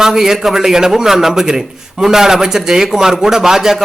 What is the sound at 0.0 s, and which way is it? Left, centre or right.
A man's voice, centre.